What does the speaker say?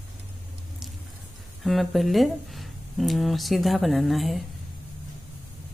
हमें पहले सीधा बनाना है।